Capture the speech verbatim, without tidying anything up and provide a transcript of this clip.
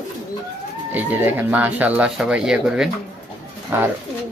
এই যে দেখেন মাশাআল্লাহ, সবাই ইয়ে করবেন। আর।